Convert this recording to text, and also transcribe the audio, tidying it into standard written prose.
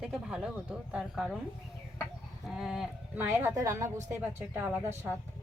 থেকে ভালো হতো, তার কারণ মায়ের হাতে রান্না বুঝতেই পারছো একটা আলাদা স্বাদ।